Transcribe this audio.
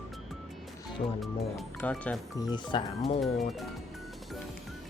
ส่วนโหมดก็จะมี 3 โหมด